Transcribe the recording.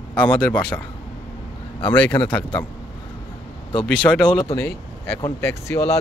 আমাদের বাসা, আমরা এখানে থাকতাম। তো বিষয়টা হলো তো নেই, এখন ট্যাক্সিওয়ালা।